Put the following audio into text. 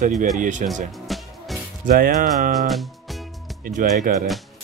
सारी वेरिएशंस हैं। ज़ायान एंजॉय कर रहे हैं।